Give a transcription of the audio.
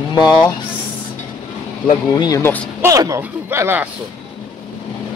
Nossa. Lagoinha, nossa. Ô, irmão, vai lá, só.